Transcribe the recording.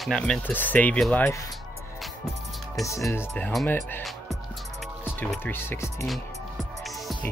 Not meant to save your life. This is the helmet. Let's do a 360.